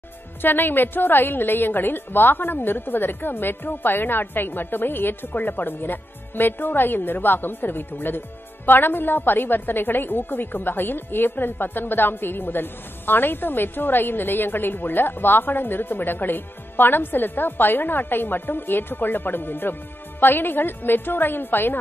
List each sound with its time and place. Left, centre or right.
0.4 s a woman's voice: left